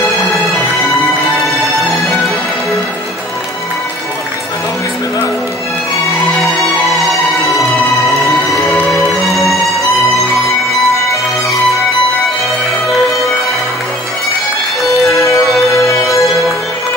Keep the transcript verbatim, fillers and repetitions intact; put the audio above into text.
Dobri sme, dobri sme, da.